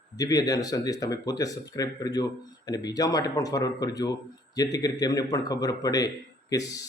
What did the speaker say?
દિવ્ય ધ્યાન સંદેશ તમે પોતે સબસ્ક્રાઈબ કરજો અને બીજા માટે પણ ફોરવર્ડ કરજો, જેથી કરી તેમને પણ ખબર પડે કે.